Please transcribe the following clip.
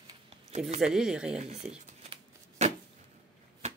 Et vous allez les réaliser.